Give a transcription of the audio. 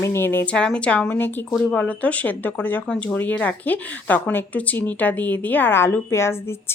নিয়ে নিয়েছি। আর আমি চাউমিনে কী করি বলো তো, সেদ্ধ করে যখন ঝরিয়ে রাখি তখন একটু চিনিটা দিয়ে দিই, আর আলু পেঁয়াজ দিচ্ছি।